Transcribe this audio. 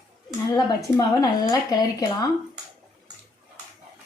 நல்லா பஜ்ஜி மாவை நல்லா கிளறிக்கலாம்.